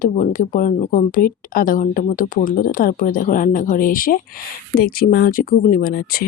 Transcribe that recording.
তো বোনকে পড়ানো কমপ্লিট, আধা ঘন্টা মতো পড়লো। তো তারপরে দেখো রান্নাঘরে এসে দেখছি মা হচ্ছে ঘুগনি বানাচ্ছে।